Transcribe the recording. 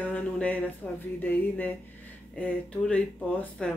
Ano, né, na sua vida aí, né? Tudo aí possa.